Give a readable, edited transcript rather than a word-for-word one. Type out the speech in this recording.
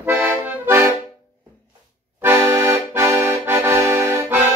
(no speech)